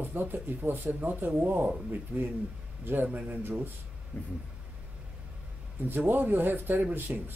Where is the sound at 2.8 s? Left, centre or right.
Right.